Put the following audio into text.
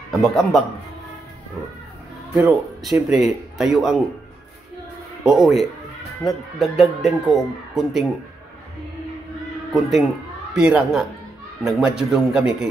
Ambag-ambag. Pero siyempre tayo ang uuwi. Nagdagdag din ko og kunting pira nga nagmadyudong kami kay.